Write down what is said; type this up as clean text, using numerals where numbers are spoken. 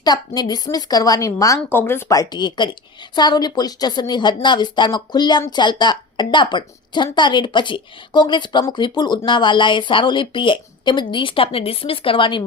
સ્ટાફને ડિસમિસ કરવાની માંગ કોંગ્રેસ પાર્ટીએ કરી. સારોલી પોલીસ સ્ટેશનની હદના વિસ્તારમાં ખુલ્લેઆમ ચાલતા અડ્ડા પર જનતા રેડ પછી કોંગ્રેસ પ્રમુખ વિપુલ ઉદનાવાલાએ સારોલી પીઆઈ તેમજ ડી સ્ટાફને ડિસમિસ કરવાની.